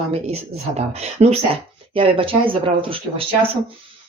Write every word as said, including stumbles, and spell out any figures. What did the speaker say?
Вами і згадала. Ну все, я вибачаюсь, забрала трошки ваш часу.